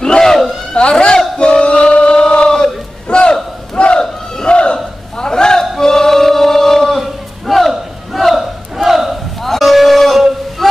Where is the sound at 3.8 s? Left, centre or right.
Left.